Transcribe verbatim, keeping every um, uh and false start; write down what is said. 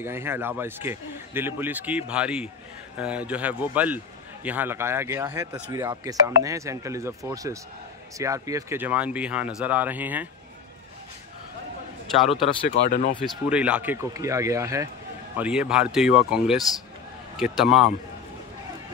गए हैं। अलावा इसके दिल्ली पुलिस की भारी जो है वो बल यहाँ लगाया गया है। तस्वीरें आपके सामने हैं। Central reserve forces C R P F के जवान भी यहाँ नज़र आ रहे हैं। चारों तरफ से कॉर्डन ऑफ इस पूरे इलाके को किया गया है और ये भारतीय युवा कांग्रेस के तमाम।